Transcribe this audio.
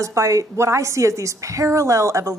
By what I see as these parallel evolutions.